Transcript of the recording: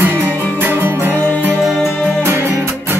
Away.